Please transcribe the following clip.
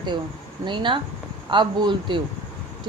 हो? नहीं ना, आप बोलते हो।